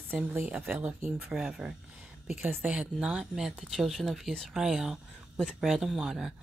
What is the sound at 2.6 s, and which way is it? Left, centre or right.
Speech, right.